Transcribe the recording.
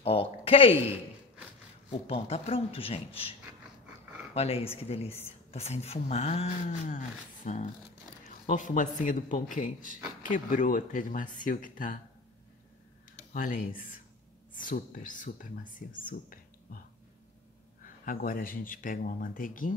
Ok! O pão tá pronto, gente. Olha isso, que delícia. Tá saindo fumaça. Ó a fumacinha do pão quente. Quebrou até de macio que tá. Olha isso. Super, super macio, super. Ó. Agora a gente pega uma manteiguinha.